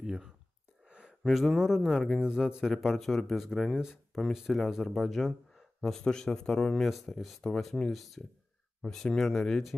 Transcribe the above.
Их. Международная организация «Репортеры без границ» поместили Азербайджан на 162 место из 180 во всемирном рейтинге.